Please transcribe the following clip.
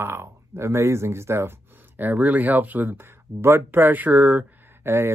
Wow, amazing stuff. And it really helps with blood pressure.